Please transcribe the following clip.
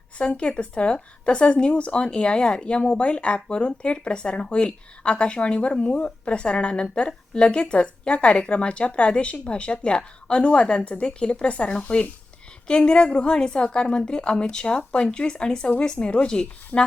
संकेतस्थळ तसंच news on AIR या मोबाईल ॲपवरून थेट प्रसारण होईल. आकाशवाणीवर मूळ प्रसारणानंतर लगेचच या कार्यक्रमाच्या प्रादेशिक भाषातल्या अनुवादांचं देखील प्रसारण होईल. केंद्रीय गृह आणि सहकार मंत्री अमित शाह 25 आणि 26 मे रोजी.